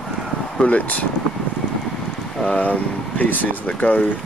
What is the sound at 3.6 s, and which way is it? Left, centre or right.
Speech, left.